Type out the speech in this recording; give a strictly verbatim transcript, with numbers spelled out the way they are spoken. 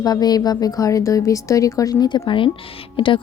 ভাবে এইভাবে ঘরে দই বীজ তৈরি করে নিতে পারেন। এটা।